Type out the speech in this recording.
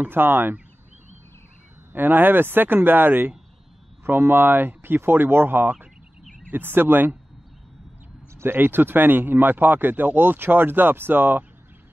Time. And I have a second battery from my P-40 Warhawk, its sibling, the A220, in my pocket. They're all charged up, so